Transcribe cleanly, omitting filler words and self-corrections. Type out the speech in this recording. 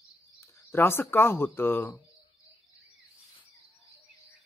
तर असं का होतं?